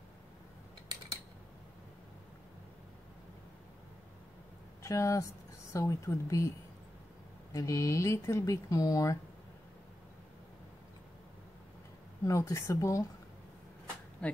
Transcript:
Just so it would be a little bit more noticeable. Like.